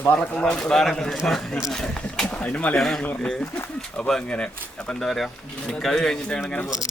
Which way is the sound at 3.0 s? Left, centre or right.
Centre.